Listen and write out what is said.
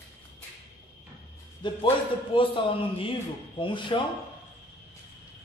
Depois de posto ela no nível com o chão,